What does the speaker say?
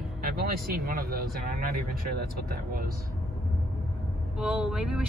I've only seen one of those, and I'm not even sure that's what that was. Well, maybe we